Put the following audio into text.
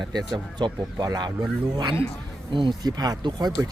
แต่ สปป.ลาวล้วนๆ สิพาตุ๊ข้อยไปเ